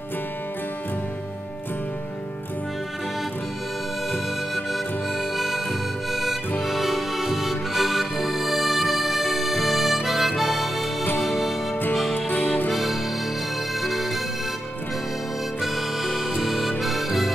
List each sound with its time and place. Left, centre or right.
4.7 s harmonica: centre
6.6 s music: centre
10.0 s harmonica: centre
11.1 s music: centre
12.3 s music: left
12.7 s music: centre
15.6 s music: centre